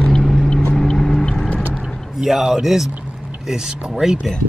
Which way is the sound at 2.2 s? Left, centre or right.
Centre.